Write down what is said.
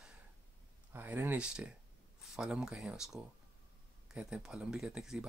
Iron है, फलम कहें उसको, कहते हैं फलम भी कहते हैं किसी।